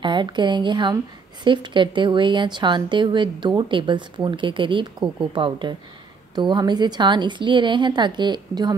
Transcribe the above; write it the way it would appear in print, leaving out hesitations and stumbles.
Add करेंगे हम shift करते हुए या छानते हुए 2 टेबलस्पून के करीब कोको पाउडर। तो हम इसे छान इसलिए रहे हैं ताकि जो हम।